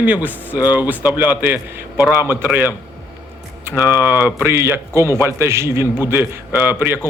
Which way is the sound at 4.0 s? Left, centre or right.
Right.